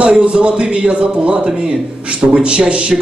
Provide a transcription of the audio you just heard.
Золотыми я заплатами, чтобы чаще.